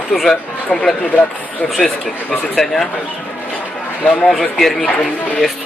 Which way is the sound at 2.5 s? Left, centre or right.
Centre.